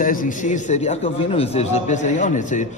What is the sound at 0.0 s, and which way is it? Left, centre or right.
A man's voice, left.